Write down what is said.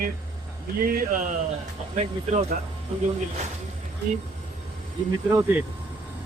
मी आपला एक मित्र होता, तो घेऊन गेलो. जे मित्र होते.